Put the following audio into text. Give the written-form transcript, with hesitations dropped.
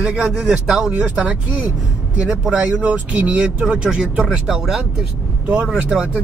Grandes de Estados Unidos están aquí. Tiene por ahí unos 500, 800 restaurantes. Todos los restaurantes.